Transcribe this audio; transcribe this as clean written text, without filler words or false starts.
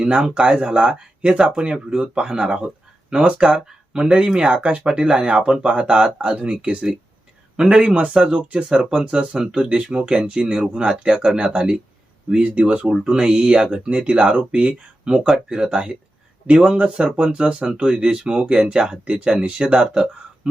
परिणाम काय झाला हेच आपण या व्हिडिओत पाहणार आहोत. नमस्कार मंडळी, मी आकाश पाटील आणि आपण पाहत आहात आधुनिक केसरी. मंडळी, मस्साजोगचे सरपंच संतोष देशमुख यांची निर्घृण हत्या करण्यात आली. 20 दिवस उलटूनही या घटनेतील आरोपी मोकाट फिरत आहेत. दिवंगत सरपंच संतोष देशमुख यांच्या हत्येच्या निषेधार्थ.